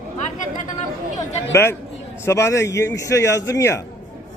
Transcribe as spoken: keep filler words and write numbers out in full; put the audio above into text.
Marketlerden alıp yiyoruz ya. Ben sabahleyin yetmiş lira yazdım ya.